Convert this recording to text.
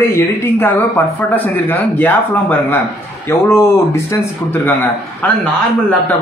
எடிட்டிங்காகவே பர்ஃபெக்டாக செஞ்சிருக்காங்க. கேப்லாம் பாருங்களேன், எவ்வளோ டிஸ்டன்ஸ் கொடுத்துருக்காங்க. ஆனால் நார்மல் லேப்டாப்.